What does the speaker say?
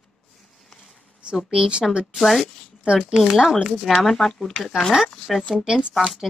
So page number 12, 13ல் உங்களுக்கு grammar part கொடுத்துருக்காங்க. Present tense, past.